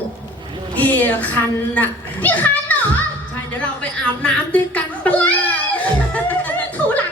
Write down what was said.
พี่คันน่ะ พี่คันเหรอ ใช่เดี๋ยวเราไปอาบน้ำด้วยกันป่ะ ถูหลัง